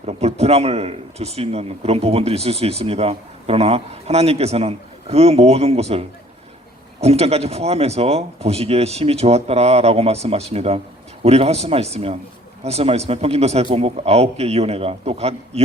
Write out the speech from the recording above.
그런 불편함을 줄 수 있는 그런 부분들이 있을 수 있습니다. 그러나 하나님께서는 그 모든 것을 궁창까지 포함해서 보시기에 심히 좋았더라라고 말씀하십니다. 우리가 할 수만 있으면 평신도 사역본부 9개 위원회가 또 각